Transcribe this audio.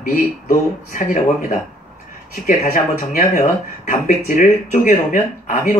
아미노산이라고 합니다. 쉽게 다시 한번 정리하면 단백질을 쪼개놓으면 아미노.